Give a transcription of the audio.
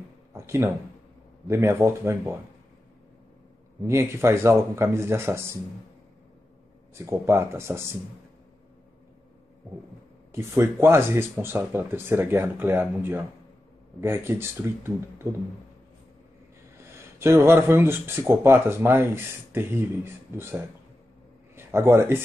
Aqui não. Dê meia volta e vai embora. Ninguém aqui faz aula com camisa de assassino. Psicopata, assassino. Que foi quase responsável pela Terceira Guerra Nuclear Mundial. A guerra que ia destruir tudo, todo mundo. Che Guevara foi um dos psicopatas mais terríveis do século. Agora, esse